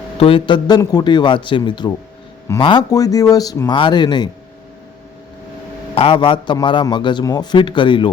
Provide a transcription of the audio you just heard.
તો એ તદ્દન ખોટી વાત છે મિત્રો. માં કોઈ દિવસ મારે નહીં. આ વાત તમારા મગજમાં ફિટ કરી લો.